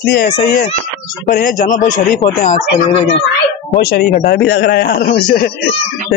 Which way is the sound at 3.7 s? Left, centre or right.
Left.